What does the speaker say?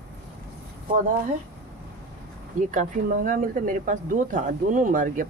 पौधा है, ये काफ़ी महंगा मिलता है। मेरे पास दो था, दोनों मर गया।